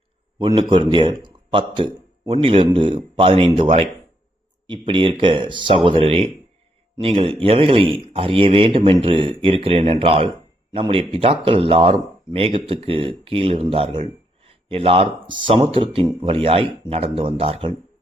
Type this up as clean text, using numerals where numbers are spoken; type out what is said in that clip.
1 கொரிந்தியர் 10:1-15 வரை. இப்படி இருக்க சகோதரரே, நீங்கள் எவைகளை அறிய வேண்டும் என்று இருக்கிறேன் என்றால், நம்முடைய பிதாக்கள் எல்லாரும் மேகத்துக்கு கீழிருந்தார்கள், எல்லாரும் சமுத்திரத்தின் வழியாய் நடந்து வந்தார்கள்.